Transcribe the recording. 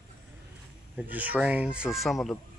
It just rained, so some of the